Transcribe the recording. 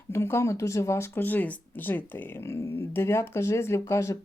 Думками дуже важко жити. Дев'ятка жезлів каже.